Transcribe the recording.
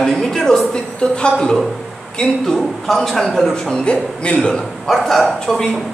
লিমিটের অস্তিত্ব থাকলো কিন্তু ফাংশন ভ্যালুর সঙ্গে মিলল না। অর্থাৎ ছবি।